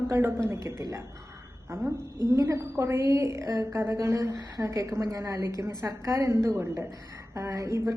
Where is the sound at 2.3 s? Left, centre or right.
Right.